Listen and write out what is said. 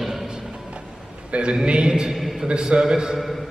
There's a need for this service.